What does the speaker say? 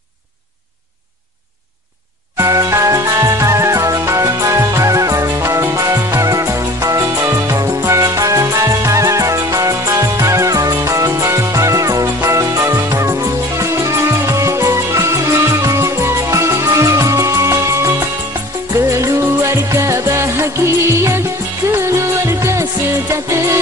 Keluarga bahagia, keluarga sejahtera.